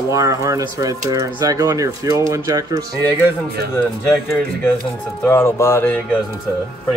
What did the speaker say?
Wire harness right there. Does that go into your fuel injectors? Yeah, it goes into the injectors, it goes into the throttle body, it goes into pretty